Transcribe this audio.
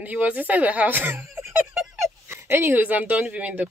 He was inside the house. Anywho's, I'm done viewing the